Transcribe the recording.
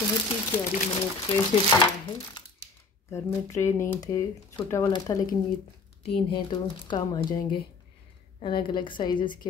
बहुत ही प्यारी मैंने ट्रे सेट लिया है। घर में ट्रे नहीं थे, छोटा वाला था, लेकिन ये तीन हैं तो काम आ जाएंगे। अलग अलग साइजेस के।